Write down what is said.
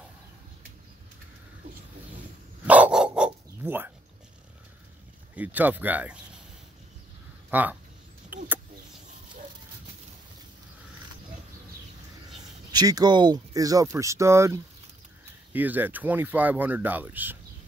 What? You tough guy. Huh? Chico is up for stud. He is at $2,500.